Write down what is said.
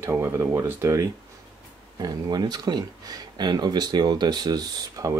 Tell whether the water's dirty and when it's clean. And obviously all this is powered.